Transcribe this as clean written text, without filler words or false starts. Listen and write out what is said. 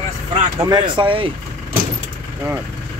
Como é que sai aí? Pronto.